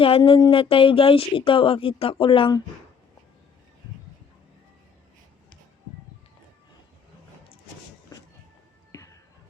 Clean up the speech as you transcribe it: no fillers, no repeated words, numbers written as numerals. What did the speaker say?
Channel na tayo guys. Ito, makita ko lang.